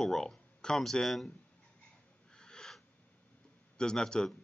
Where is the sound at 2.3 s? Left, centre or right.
Centre.